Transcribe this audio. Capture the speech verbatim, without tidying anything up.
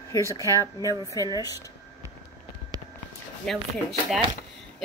Here's a cap, never finished. Never finished that.